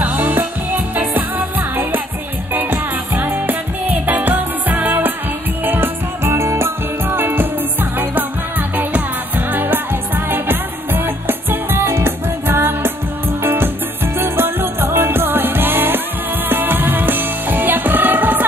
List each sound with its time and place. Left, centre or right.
0.0 s music: right
2.5 s music: right
5.7 s music: right